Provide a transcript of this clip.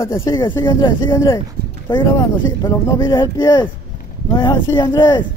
Sigue, sigue Andrés, sigue Andrés. Estoy grabando, sí, pero no mires el pie. No es así, Andrés.